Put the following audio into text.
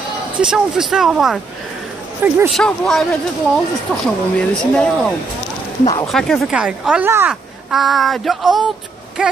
Het is onvoorstelbaar. Ik ben zo blij met het land. Het is toch nog wel meer dan in Nederland. Nou, ga ik even kijken. Hola, the old.